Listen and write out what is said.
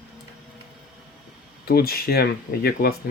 Тут ще є класне.